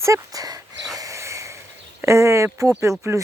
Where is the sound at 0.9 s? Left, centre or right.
Right.